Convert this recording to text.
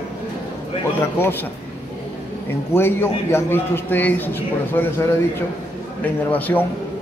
Otra cosa, en cuello, ya han visto ustedes, y su profesor les habrá dicho, la inervación.